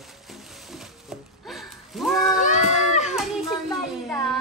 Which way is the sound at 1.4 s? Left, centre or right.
Centre.